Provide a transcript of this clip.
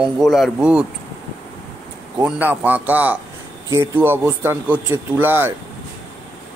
মঙ্গল আর বুধ। কন্যা ফাঁকা, কেতু অবস্থান করছে তুলায়।